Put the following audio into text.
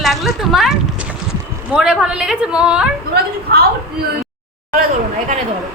লাগলো তোমার? মোরে ভালো লেগেছে মোর? তোমরা কিছু খাও, ধরো না, এখানে ধরো।